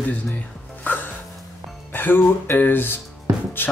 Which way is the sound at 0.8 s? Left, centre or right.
Left.